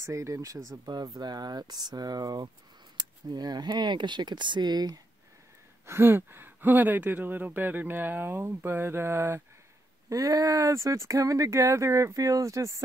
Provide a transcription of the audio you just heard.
8 inches above that. So yeah, hey, I guess you could see what I did a little better now, but yeah, so it's coming together. It feels just